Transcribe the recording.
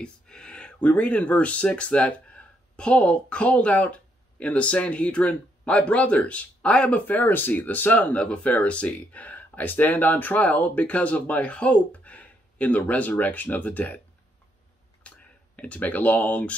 We read in verse 6 that Paul called out in the Sanhedrin, "My brothers, I am a Pharisee, the son of a Pharisee. I stand on trial because of my hope in the resurrection of the dead." And to make a long